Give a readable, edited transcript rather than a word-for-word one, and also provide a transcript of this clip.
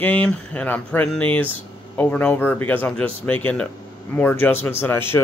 Game, and I'm printing these over and over because I'm just making more adjustments than I should.